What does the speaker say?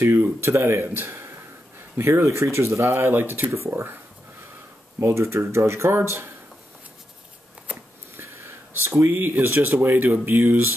To that end. And here are the creatures that I like to tutor for. Mulldrifter draws your cards. Squee is just a way to abuse